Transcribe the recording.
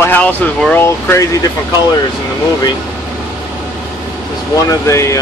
The houses were all crazy different colors in the movie. This is one of the